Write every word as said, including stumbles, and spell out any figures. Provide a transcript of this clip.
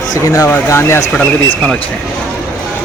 సికింద్రాబాద్ గాంధీ హాస్పిటల్కి తీసుకొని వచ్చినాయి.